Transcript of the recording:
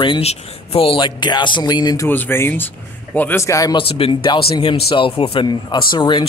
Syringe full of like gasoline into his veins. Well, this guy must have been dousing himself with a syringe.